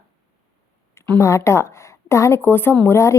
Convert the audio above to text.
మాట. దానికోసం మురారి.